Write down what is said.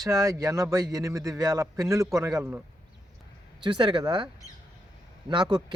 1,88,000 పెన్నులు కొనగలను. చూశారు కదా, నాకు.